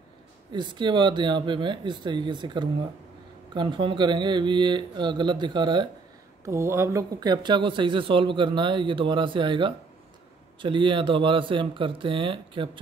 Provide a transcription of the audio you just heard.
इसके बाद यहाँ पे मैं इस तरीके से करूँगा, कंफर्म करेंगे। अभी ये गलत दिखा रहा है, तो आप लोग को कैप्चा को सही से सॉल्व करना है। ये दोबारा से आएगा। चलिए यहाँ दोबारा से हम करते हैं कैप्चा।